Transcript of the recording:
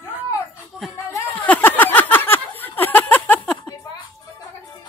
Diyos, iko rin na lang. Diba? Ba't talaga si